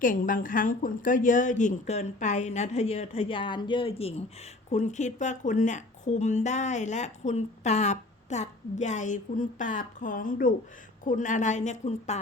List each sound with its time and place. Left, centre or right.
0.0 s a woman's voice: left